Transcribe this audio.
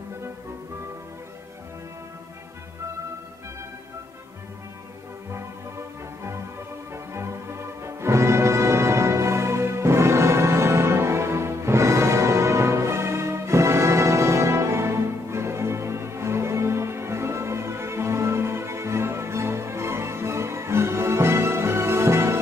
(no speech)